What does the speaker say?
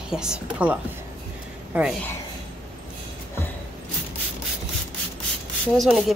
Yes, pull off. All right. I just want to give